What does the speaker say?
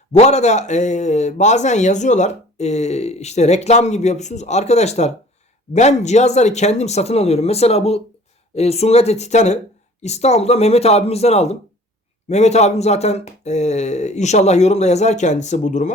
Bu arada bazen yazıyorlar işte reklam gibi yapıyorsunuz. Arkadaşlar, ben cihazları kendim satın alıyorum. Mesela bu Sungate Titan'ı İstanbul'da Mehmet abimizden aldım. Mehmet abim zaten inşallah yorumda yazar kendisi bu duruma.